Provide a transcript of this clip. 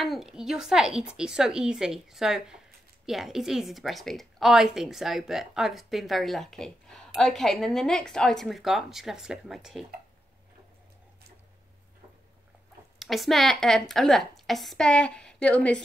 And you're set. It's so easy. So yeah, it's easy to breastfeed. I think so, but I've been very lucky. Okay, and then the next item we've got, I'm just gonna have a slip of my tea. A spare Little Miss.